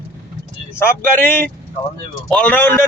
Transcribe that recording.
সব গাড়ি অলরাউন্ডার।